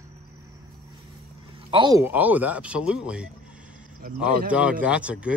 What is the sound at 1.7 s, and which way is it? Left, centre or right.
Speech, centre.